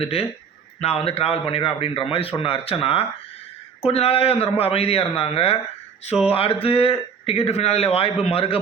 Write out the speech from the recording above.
வந்துட்டு நான் வந்து ட்ராவல் பண்ணிடுவேன் அப்படின்ற மாதிரி சொன்ன அர்ச்சனா கொஞ்ச நாளாகவே வந்து ரொம்ப அமைதியாக இருந்தாங்க. ஸோ அடுத்து டிக்கெட்டு ஃபினாலில் வாய்ப்பு மறுக்க.